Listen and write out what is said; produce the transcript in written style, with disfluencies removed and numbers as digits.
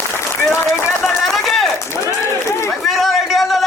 వీరారెడ్డి అన్న గారికి, వీరారెడ్డి అన్న.